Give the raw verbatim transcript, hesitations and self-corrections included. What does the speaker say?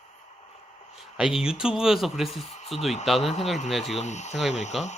아, 이게 유튜브에서 그랬을 수도 있다는 생각이 드네요. 지금 생각해보니까.